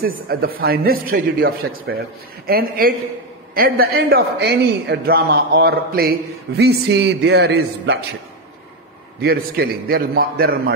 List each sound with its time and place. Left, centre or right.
0.3 s a man's voice: right
9.2 s a man's voice: right